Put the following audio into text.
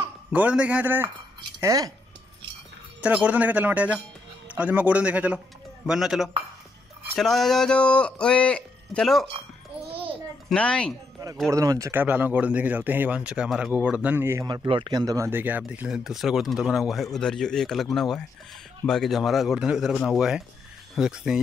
गोवर्धन देखे चले है, चलो गोवर्धन देखे, चलो मटे जाओ आज मैं गोवर्धन देखे, चलो बनना, चलो चलो आ जाओ जाओ ओए चलो नहीं। हमारा गोवर्धन बन चुका है, फिलहाल हम गोवर्धन देखे चलते हैं। ये बन चुका है हमारा गोवर्धन, ये हमारे प्लॉट के अंदर बना, देखिए आप देख लें दूसरा गोवर्धन उधर बना हुआ है, उधर जो एक अलग बना हुआ है, बाकी जो हमारा गोवर्धन उधर बना हुआ है, देख सकते हैं।